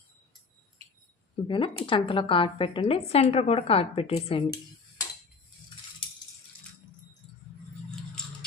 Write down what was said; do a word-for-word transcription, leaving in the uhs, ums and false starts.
ఓకేనా? చంకలో కాట్ పెట్టండి, సెంటర్ కూడా కాట్ పెట్టేసేయండి.